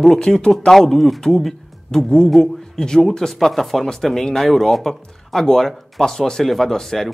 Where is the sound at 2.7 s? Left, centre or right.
Centre.